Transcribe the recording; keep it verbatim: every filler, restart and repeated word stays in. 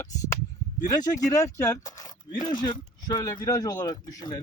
Viraja girerken virajın şöyle viraj olarak düşünelim.